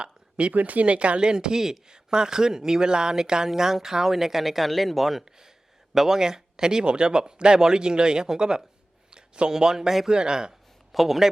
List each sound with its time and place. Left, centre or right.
0.0 s a sound: right
0.5 s speech: right; by 10.1 s centre
10.1 s speech: centre
10.9 s speech: centre